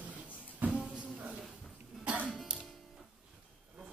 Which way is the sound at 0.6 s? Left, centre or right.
Right.